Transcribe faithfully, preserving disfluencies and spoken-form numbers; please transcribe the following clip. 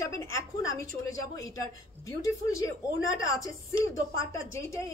যাবেন। এখন আমি চলে যাব এটার বিউটিফুল যে ওড়নাটা আছে, সিল্ক দোপাট্টা, যেটাই।